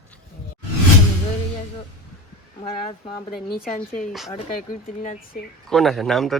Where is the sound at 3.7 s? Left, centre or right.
Left.